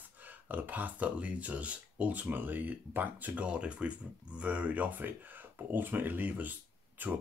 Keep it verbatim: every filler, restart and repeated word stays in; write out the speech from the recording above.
The path that leads us ultimately back to God if we've varied off it, but ultimately leave us to a